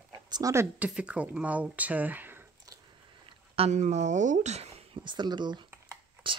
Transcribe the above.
It's not a difficult mold to unmold. It's the little